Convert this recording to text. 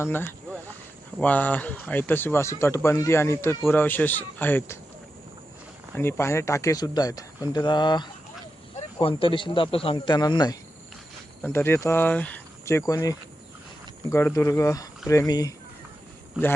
नाही वा ऐतिहासिक वास्तू, तटबंदी आणि इथं पुरावशेष आहेत आणि पाण्या टाकेसुद्धा आहेत, पण त्याला कोणत्या दिशेने तर आपलं सांगता येणार नाही. पण तरी आता जे कोणी गडदुर्ग प्रेमी जे.